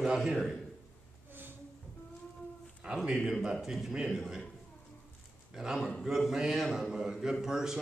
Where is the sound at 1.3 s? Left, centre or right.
Right.